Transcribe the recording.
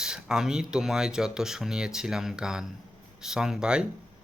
আমি তোমায় যত শুনিয়েছিলাম গান, সং বাই।